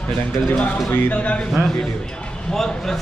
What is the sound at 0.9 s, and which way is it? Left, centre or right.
Speech, left.